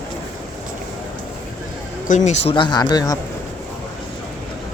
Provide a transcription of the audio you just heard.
ก็จะมีศูนย์อาหารด้วยนะครับ